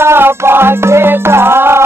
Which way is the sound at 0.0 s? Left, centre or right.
Right.